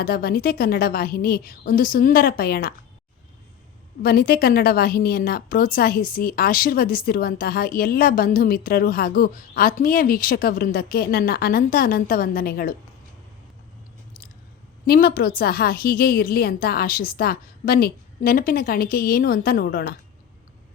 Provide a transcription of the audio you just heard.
ವನಿತೆ ಕನ್ನಡ ವಾಹಿನಿ ಒಂದು ಸುಂದರ ಪಯಣ. ವನಿತೆ ಕನ್ನಡ ವಾಹಿನಿಯನ್ನು ಪ್ರೋತ್ಸಾಹಿಸಿ ಆಶೀರ್ವದಿಸ್ತಿರುವಂತಹ ಎಲ್ಲ ಬಂಧು ಮಿತ್ರರು ಹಾಗೂ ಆತ್ಮೀಯ ವೀಕ್ಷಕ ವೃಂದಕ್ಕೆ ನನ್ನ ಅನಂತ ಅನಂತ ವಂದನೆಗಳು. ನಿಮ್ಮ ಪ್ರೋತ್ಸಾಹ ಹೀಗೆ ಇರಲಿ ಅಂತ ಆಶಿಸ್ತಾ ಬನ್ನಿ, ನೆನಪಿನ ಕಾಣಿಕೆ ಏನು ಅಂತ ನೋಡೋಣ.